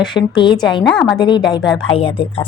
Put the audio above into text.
পেয়ে যাই না আমাদের এই ড্রাইভার ভাইয়াদের কাছ।